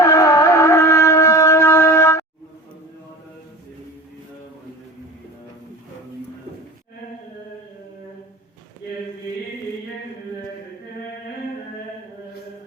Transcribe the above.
Geldiği yerlerde.